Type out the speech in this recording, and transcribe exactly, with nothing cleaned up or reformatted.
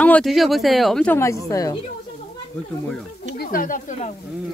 장어 드셔보세요. 엄청 맛있어요. 그것도 뭐야? 고기 싸잡더라고.